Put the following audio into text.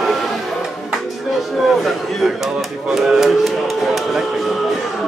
Ik wel dat hij voor.